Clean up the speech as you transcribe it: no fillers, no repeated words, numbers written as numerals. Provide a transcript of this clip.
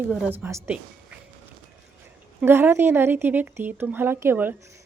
गरज भासते. घरात येणारी ती व्यक्ती तुम्हाला केवळ